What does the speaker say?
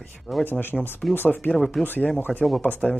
Давайте начнем с плюсов. Первый плюс я ему хотел бы поставить.